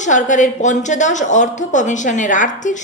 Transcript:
সরকারের পঞ্চদশ অর্থ কমিশনের আর্থিক।